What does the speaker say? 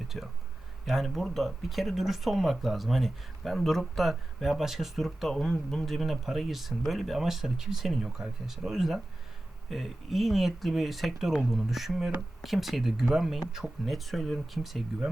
Üretiyorum. Yani burada bir kere dürüst olmak lazım. Hani ben durup da veya başkası durup da onun bunun cebine para girsin. Böyle bir amaçları kimsenin yok arkadaşlar. O yüzden iyi niyetli bir sektör olduğunu düşünmüyorum. Kimseye de güvenmeyin. Çok net söylüyorum. Kimseye güvenmeyin.